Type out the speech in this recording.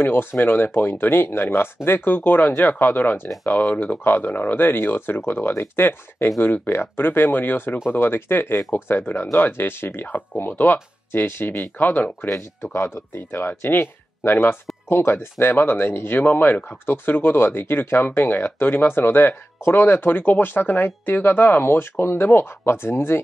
におすすめのね、ポイントになります。で、空港ラウンジやカードラウンジね、ゴールドカードなので利用することができて、Google Pay、Apple Pay も利用することができて、国際ブランドは JCB、発行元は JCB カードのクレジットカードっていった形になります。今回ですね、まだね、20万マイル獲得することができるキャンペーンがやっておりますので、これをね、取りこぼしたくないっていう方は申し込んでも、全然。